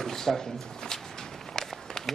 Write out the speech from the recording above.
Discussion.